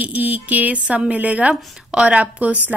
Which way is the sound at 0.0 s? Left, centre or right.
Right.